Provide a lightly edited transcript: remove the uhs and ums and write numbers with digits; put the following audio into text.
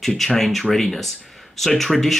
to change readiness. So traditional